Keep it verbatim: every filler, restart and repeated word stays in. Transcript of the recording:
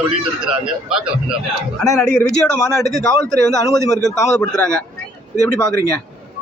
வெளியிட்டு இருக்கிறாங்க. பார்க்கலாம் என்ன. ஆனா நடிகர் விஜயோட மாநாட்டுக்கு காவல்துறை வந்து அனுமதி மறுக்க தாமதப்படுத்துறாங்க. இது எப்படி பாக்குறீங்க?